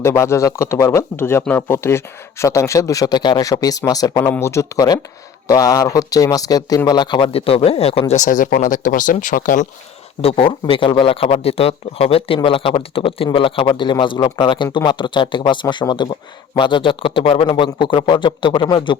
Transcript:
বাজারজাত করতে পারবেন। যদি আপনারা প্রতি শতাংশে 200 থেকে 250 পিস মাছের পোনা মজুত করেন। তো আর হচ্ছে এই মাছকে 3 বেলা খাবার দিতে হবে। এখন যে সাইজের পোনা দেখতে পাচ্ছেন, সকাল দুপুর বিকালবেলা খাবার দিতে হবে, 3 বেলা খাবার দিতে হবে। 3 বেলা খাবার দিলে মাছগুলো আপনারা কিন্তু মাত্র 4 থেকে 5 মাসের মধ্যে বাজারজাত করতে পারবেন এবং পুকুরে পর্যাপ্ত পরিমাণে।